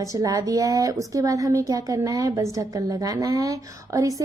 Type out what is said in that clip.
चला दिया है। उसके बाद हमें क्या करना है, बस ढक्कन लगाना है और इसे।